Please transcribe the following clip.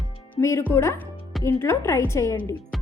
మీరు కూడా ఇంట్లో ట్రై చేయండి.